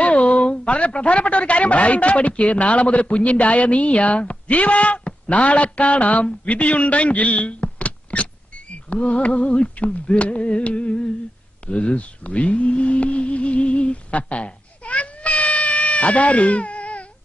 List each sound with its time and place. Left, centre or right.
0.0 s a man's voice: left